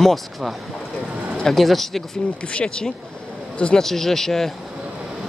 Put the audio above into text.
Moskwa. Jak nie zobaczycie tego filmiku w sieci, to znaczy, że się.